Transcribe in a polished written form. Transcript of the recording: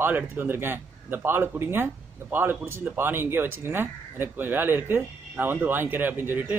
பால் எடுத்துகிட்டு வந்திருக்கேன், இந்த பாலை குடிங்க, இந்த பாலை குடிச்சு இந்த பானை இங்கேயே வச்சுக்கோங்க, எனக்கு கொஞ்சம் வேலை இருக்குது, நான் வந்து வாங்கிக்கிறேன் அப்படின்னு சொல்லிட்டு.